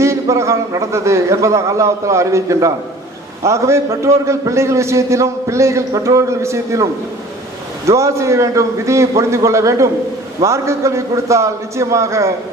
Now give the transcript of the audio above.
விதியின் பிரகாரம் நடந்தது என்பதாக அல்லாஹ் தஆலா அறிவிக்கின்றான். ஆகவே பெற்றோர்கள் பிள்ளைகள் விஷயத்திலும், பிள்ளைகள் பெற்றோர்கள் விஷயத்திலும் துஆ செய்ய வேண்டும், விதியை புரிந்து கொள்ள வேண்டும். மார்க்க கல்வி கொடுத்தால் நிச்சயமாக.